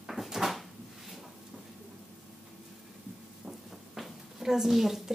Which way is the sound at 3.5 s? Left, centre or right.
Centre.